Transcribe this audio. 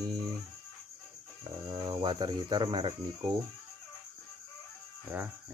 Ini water heater merek Miko ya.